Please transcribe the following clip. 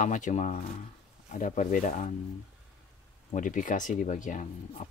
Sama, cuma ada perbedaan modifikasi di bagian.